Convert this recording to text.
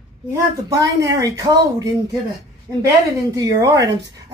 You have the binary code embedded into your art.